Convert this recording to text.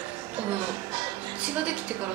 多分血ができてから。